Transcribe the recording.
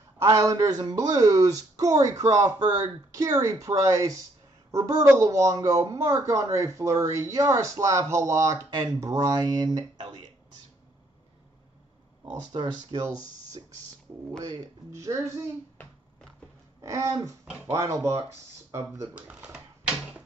Islanders and Blues, Corey Crawford, Carey Price, Roberto Luongo, Marc-Andre Fleury, Jaroslav Halak, and Brian Elliott. All-Star Skills 6-way jersey. And final box of the break.